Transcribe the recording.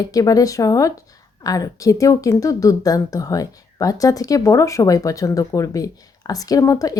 একেবারে সহজ আর খেতেও কিন্তু দুর্দান্ত হয়, বাচ্চা থেকে বড় সবাই পছন্দ করবে। আজকের মতো।